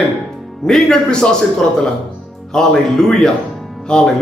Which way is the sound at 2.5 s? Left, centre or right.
Centre.